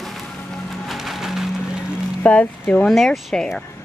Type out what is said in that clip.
Both doing their share.